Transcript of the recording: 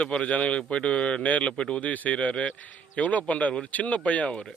போகிற ஜனங்களுக்கு போயிட்டு நேரில் போயிட்டு உதவி செய்கிறாரு. எவ்வளோ பண்ணுறாரு. ஒரு சின்ன பையன் அவர்.